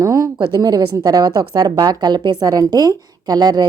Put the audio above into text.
కొత్తిమీర వేసిన తర్వాత ఒకసారి బాగా కలిపేశారంటే కలర్.